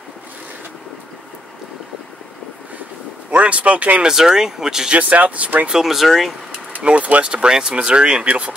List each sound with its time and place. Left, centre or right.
3.3 s a man's voice: right
4.0 s speech: centre
4.9 s speech: right
5.7 s speech: centre
6.8 s speech: right